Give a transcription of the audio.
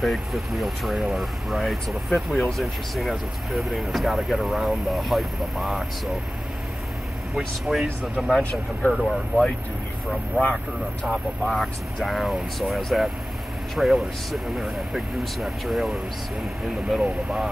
Big fifth wheel trailer, right? So the fifth wheel is interesting as it's pivoting. It's got to get around the height of the box. So we squeeze the dimension compared to our light duty from rocker to top of box down. So as that trailer's sitting in there and that big gooseneck trailer is in the middle of the box.